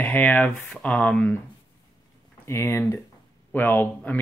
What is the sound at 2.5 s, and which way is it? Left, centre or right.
Speech, left.